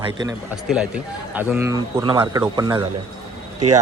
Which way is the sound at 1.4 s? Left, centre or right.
Centre.